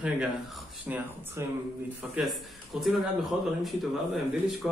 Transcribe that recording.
רגע, שנייה, אנחנו צריכים להתפקס. אנחנו רוצים לגעת בכל הדברים שהיא טובה בהם, בלי לשכוח.